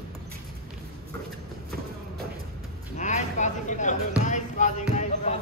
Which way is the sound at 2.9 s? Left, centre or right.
Left.